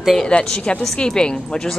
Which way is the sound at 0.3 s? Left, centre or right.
Centre.